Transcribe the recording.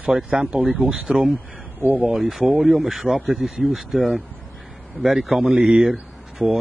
For example, Ligustrum ovalifolium, a shrub that is used very commonly here for